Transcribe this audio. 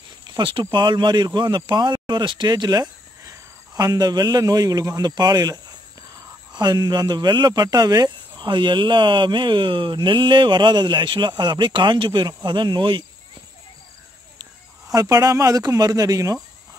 First பால் மாதிரி இருக்கும். அந்த பால் வர ஸ்டேஜில் அந்த வெள்ளை நோய் விழுகும் அந்த பாலையில். அந்த வெள்ளை பட்டாவே அது எல்லாமே நெல்லே வராது அதில். ஆக்சுவலாக அது அப்படியே காஞ்சு போயிடும். அதுதான் நோய். அது படாமல் அதுக்கு மருந்து அடிக்கணும்.